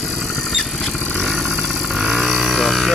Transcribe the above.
Yaxshi.